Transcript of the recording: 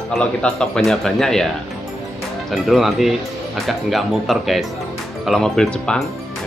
Kalau kita stok banyak-banyak ya cenderung nanti agak nggak muter guys. Kalau mobil Jepang.